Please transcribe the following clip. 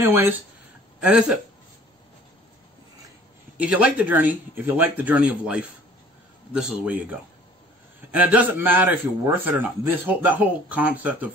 Anyways, and that's it. If you like the journey, if you like the journey of life, this is where you go. And it doesn't matter if you're worth it or not. That whole concept of